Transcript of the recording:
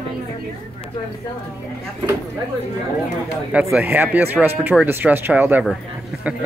That's the happiest respiratory distress child ever.